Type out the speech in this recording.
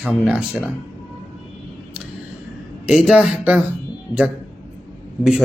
সামনে আসে না। এইটা একটা যাক বিষয়।